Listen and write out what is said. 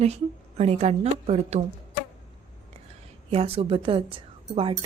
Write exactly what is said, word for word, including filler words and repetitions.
अनेकांना पडतो. यासोबतच वाट.